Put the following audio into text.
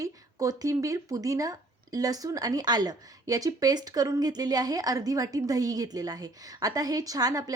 कोथिंबीर, पुदिना, लसूण आणि आलं याची पेस्ट करून घेतलेली आहे. अर्धी वाटी दही घेतलेलं आहे. आता हे छान आपल्या